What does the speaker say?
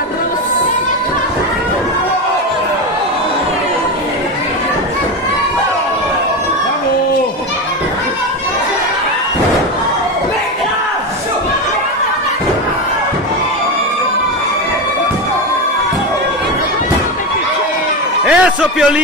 ¡Eso, Piolín!